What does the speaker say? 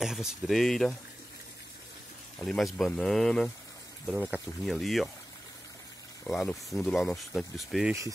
Erva cidreira. Ali mais banana. Banana caturrinha ali, ó. Lá no fundo, lá o nosso tanque dos peixes.